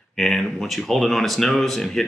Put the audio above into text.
And once you hold it on its nose and hit